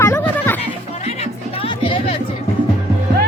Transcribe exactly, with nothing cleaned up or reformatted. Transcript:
ভালো কথা।